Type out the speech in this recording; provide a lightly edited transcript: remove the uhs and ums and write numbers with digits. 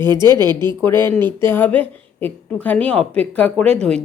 ভেজে রেডি করে নিতে হবে। একটুখানি অপেক্ষা করে ধৈর্য।